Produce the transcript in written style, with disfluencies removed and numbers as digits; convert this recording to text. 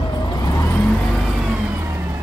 (no speech)